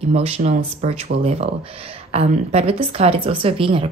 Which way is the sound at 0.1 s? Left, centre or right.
Right.